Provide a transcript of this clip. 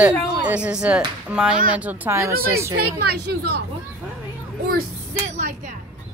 This is a monumental time of history. Take my shoes off. Or sit like that.